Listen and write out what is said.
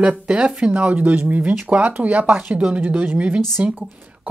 Até final de 2024 e a partir do ano de 2025.